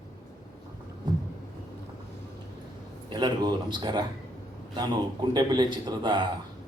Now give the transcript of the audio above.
ಎಲ್ಲರಿಗೂ ನಮಸ್ಕಾರ. ನಾನು ಕುಂಟೆಬಿಲ್ಲೆ ಚಿತ್ರದ.